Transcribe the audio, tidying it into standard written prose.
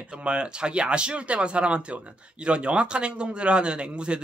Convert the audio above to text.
정말 자기 아쉬울 때만 사람한테 오는 이런 영악한 행동들을 하는 앵무새들.